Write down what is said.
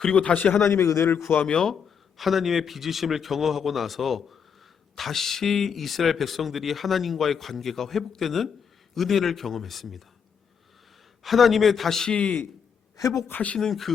그리고 다시 하나님의 은혜를 구하며 하나님의 빚으심을 경험하고 나서 다시 이스라엘 백성들이 하나님과의 관계가 회복되는 은혜를 경험했습니다. 하나님의 다시 회복하시는 그